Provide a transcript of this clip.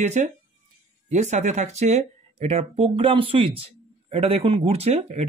দিয়েছে। এর সাথে থাকছে এটার প্রোগ্রাম সুইচ, এটা দেখুন ঘুরছে।